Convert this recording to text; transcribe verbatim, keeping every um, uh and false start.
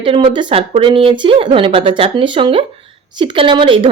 এর মধ্যে সার্ভ করে নিয়েছি ধনেপাতা চাটনির সঙ্গে। শীতকালে আমার এই।